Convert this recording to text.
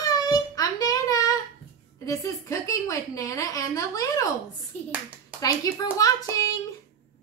Hi, I'm Nana. This is Cooking with Nana and the Littles. Thank you for watching.